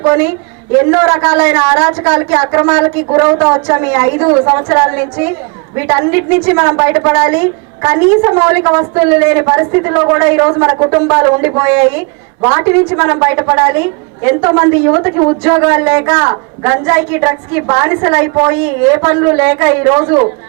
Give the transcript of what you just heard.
కొని ఎన్నో రకాలైన అరాచకాలకి, అక్రమాలకి గురవుతా వచ్చాం ఈ 5 సంవత్సరాల నుంచి. వీటన్నిటి నుంచి మనం బయటపడాలి. కనీస మౌలిక వస్తువులు లేని పరిస్థితుల్లో కూడా ఈ రోజు మన కుటుంబాలు ఉండిపోయాయి. వాటి నుంచి మనం బయటపడాలి. ఎంతో మంది యువతకి ఉద్యోగాలు లేక గంజాయికి, డ్రగ్స్ కి బానిసలైపోయి ఏ పనులు లేక ఈ రోజు